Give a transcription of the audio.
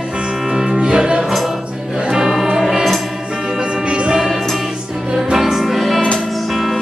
You're the hope to the hopeless. You give us peace. You're the peace to the restless.